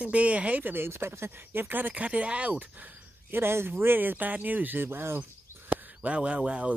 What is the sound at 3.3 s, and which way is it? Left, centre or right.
Speech, right.